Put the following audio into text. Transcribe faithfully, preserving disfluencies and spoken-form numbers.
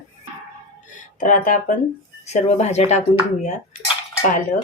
तर आता आपण सर्व भाज्या टाकून घेऊया. पालक.